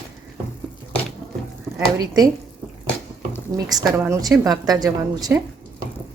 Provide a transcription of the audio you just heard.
આવી રીતે મિક્સ કરવાનું છે, ભાગતા જવાનું છે.